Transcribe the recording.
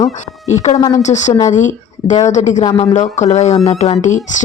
ఇక్కడ మనం చూస్తున్నది దేవదొడ్డి గ్రామంలో కొలువై ఉన్నటువంటి శ్రీ